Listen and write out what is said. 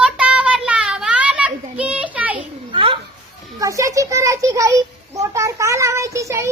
बोटावर लावा नक्की शाई. आ? कशाची करायची घाई? बोटावर का लावायची शाई?